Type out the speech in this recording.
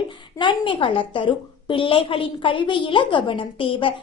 நன்மைகளை தரும். பிள்ளைகளின் கல்வியில கவனம் தேவை.